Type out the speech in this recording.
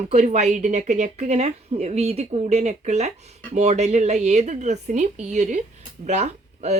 നമുക്കൊരു wide neck, neck ഇങ്ങനെ വീതി കൂടിയ നെക്കുള്ള മോഡലുള്ള ഏത് ഡ്രസ്സിനും ഈ ഒരു ബ്രാ.